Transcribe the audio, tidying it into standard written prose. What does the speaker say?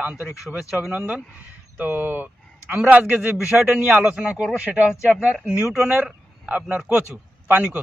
আন্তরিক শুভেচ্ছা অভিনন্দন। তো আমরা আজকে যে বিষয়টা নিয়ে আলোচনা করব সেটা হচ্ছে আপনার নিউটনের আপনার কচু, পানি কচু।